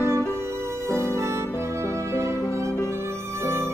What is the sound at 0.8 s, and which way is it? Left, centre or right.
Music, right.